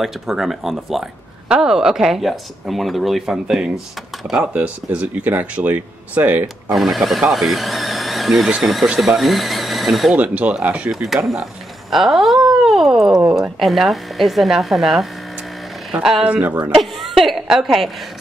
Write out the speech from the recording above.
Like to program it on the fly. Oh, okay. Yes, and one of the really fun things about this is that you can actually say, I want a cup of coffee, and you're just going to push the button and hold it until it asks you if you've got enough. Oh, enough is enough enough. Is never enough. Okay.